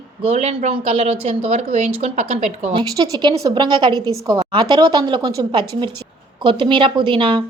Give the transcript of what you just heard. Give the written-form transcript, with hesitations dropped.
Golden brown colour వచ్చేంత వరకు వేయించుకొని పక్కన పెట్టుకోవాలి. నెక్స్ట్ చికెన్ శుభ్రంగా కడిగి తీసుకోవాలి. ఆ తర్వాత అందులో కొంచెం పచ్చిమిర్చి, కొత్తిమీర, పుదీనా,